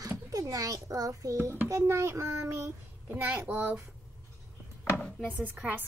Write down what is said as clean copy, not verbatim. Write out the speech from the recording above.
Good night, Loafie. Good night, Mommy. Good night, Loaf. Mrs. Crest.